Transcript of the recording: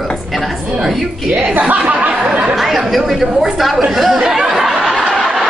And I said, are you kidding? I am newly divorced. I would love.